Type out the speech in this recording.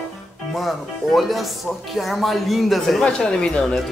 Mano, olha só que arma linda, velho. Você não vai atirar em mim não, né?